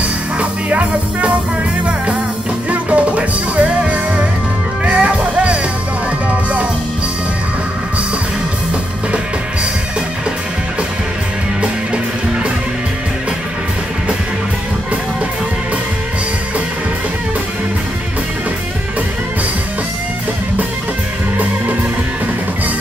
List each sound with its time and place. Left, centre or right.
0.4 s music: right
2.7 s music: right